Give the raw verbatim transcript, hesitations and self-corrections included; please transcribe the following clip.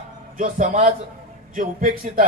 जो समाज जे उपेक्षित आहे.